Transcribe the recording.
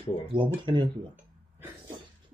我不天天喝。